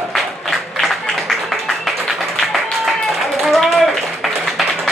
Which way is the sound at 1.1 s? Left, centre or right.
Centre.